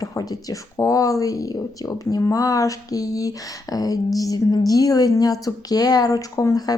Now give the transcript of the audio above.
Приходять зі школи, і оті обнімашки, і ділення цукерочком, нехай.